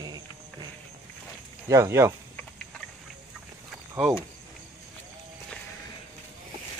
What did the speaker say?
Yo, yo. Ho.